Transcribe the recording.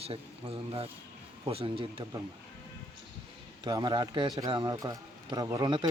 শেখ মজুমদার, প্রসেনজিৎ দেববর্মা। তো আমার আটকে সেটা আমার তোরা বড় নেতা।